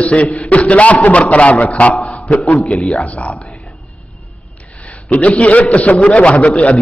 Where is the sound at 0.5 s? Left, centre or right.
Left.